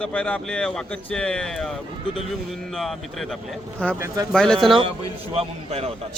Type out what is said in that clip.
पैरा आपले वाकदचे गुड्डू दलवी म्हणून मित्र आहेत आपले. हा, त्यांचाच बैलाचं नाव? बैल शिवा म्हणून पैरा होता.